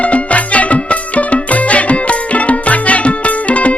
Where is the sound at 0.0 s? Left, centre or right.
Left.